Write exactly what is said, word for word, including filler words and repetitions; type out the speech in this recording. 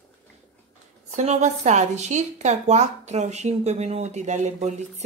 Sono passati circa quattro cinque minuti dall'ebollizione.